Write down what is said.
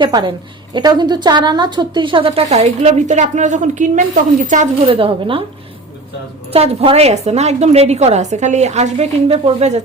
পারেন। এটাও কিন্তু 4 আনা 36,000 টাকা। এগুলোর ভিতরে আপনারা যখন কিনবেন তখন কি চার্জ ভরে দেওয়া হবে না? চার্জ ভরাই আছে না, একদম রেডি করা আছে, খালি আসবে, কিনবে, পড়বে।